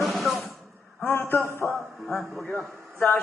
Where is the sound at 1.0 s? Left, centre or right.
Left.